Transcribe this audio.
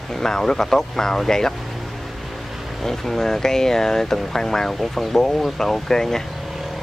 Màu rất là tốt, màu dày lắm. Cái từng khoang màu cũng phân bố rất là ok nha.